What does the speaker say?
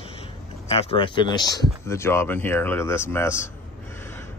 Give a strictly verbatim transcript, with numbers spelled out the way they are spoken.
After I finish the job in here, look at this mess.